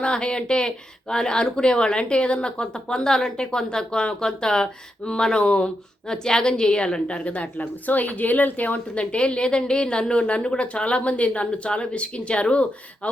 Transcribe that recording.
High అంటే అనుకునేవాళ్ళు. అంటే ఏదన్నా కొంత పొందాలంటే కొంత మనం త్యాగం చేయాలంటారు కదా అట్లా. సో ఈ జయలలిత ఏమంటుందంటే, లేదండి, నన్ను కూడా చాలామంది నన్ను చాలా విసిగించారు.